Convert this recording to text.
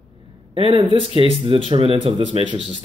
And in this case, the determinant of this matrix is